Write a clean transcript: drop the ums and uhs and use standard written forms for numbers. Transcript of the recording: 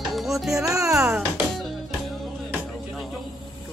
Ua tiag na.